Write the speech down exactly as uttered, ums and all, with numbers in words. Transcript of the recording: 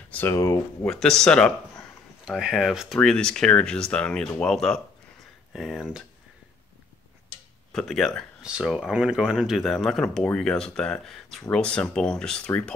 So with this setup, I have three of these carriages that I need to weld up and put together. So I'm gonna go ahead and do that. I'm not gonna bore you guys with that. It's real simple, just three